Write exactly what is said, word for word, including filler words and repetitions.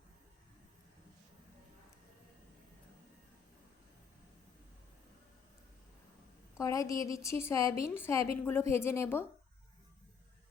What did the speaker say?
কড়াই দিয়ে দিচ্ছি সয়াবিন। সয়াবিনগুলো ভেজে নেব।